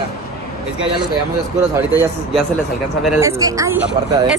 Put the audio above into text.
Es que allá los veía muy oscuros, ahorita ya se les alcanza a ver la parte de adentro.